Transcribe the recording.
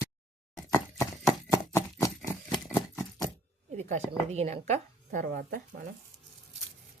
ఇది కాస్త మెదిగినాక తర్వాత మనం.